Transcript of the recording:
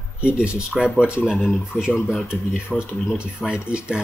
Hit the subscribe button and the notification bell to be the first to be notified each time.